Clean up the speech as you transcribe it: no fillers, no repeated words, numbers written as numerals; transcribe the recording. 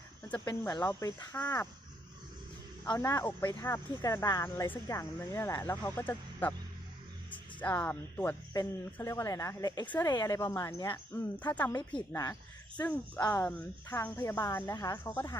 มันจะเป็นเหมือนเราไปทาบ เอาหน้าอกไปทาบที่กระดานอะไรสักอย่างนึงเนี่ยแหละ แล้วเขาก็จะแบบ ตรวจเป็นเขาเรียกว่าอะไรนะเอ็กซเรย์อะไรประมาณเนี้ยถ้าจำไม่ผิดนะ ซึ่ง ทางพยาบาลนะคะเขาก็ถาม